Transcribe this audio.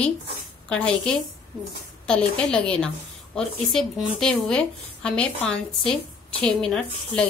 कढ़ाई के तले पे लगे ना। और इसे भूनते हुए हमें 5 से 6 मिनट लगे।